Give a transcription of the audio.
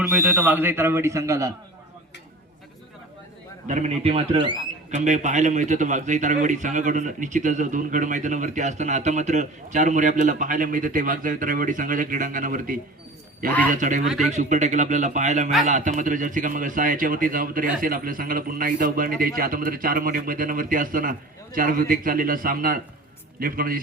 मिळतोय तो वाघजाई तरावेवाडी संघाला. दरम्यान इथे मात्र कमबॅक पाहायला मिळतो तो वाघजाई तरावेवाडी संघाकडून. निश्चितच दोन खेळाडू मैदानावरती असताना आता मात्र चार मोरे आपल्याला पाहायला मिळते ते वाघजाई तरावेवाडी संघाच्या क्रीडांगणावरती. या दिशा चढाईवरती एक सुपर टॅकल आपल्याला पाहायला मिळाला. आता मात्र जर्सी क्रमांक 6 याच्यावरती जबाबदारी असेल आपल्या संघाला पुन्हा एकदा उभारणी द्यायची. आता मात्र चार मोरे मैदानावरती असताना 4 विरुद्ध 1 चाललेला सामना. Left corner.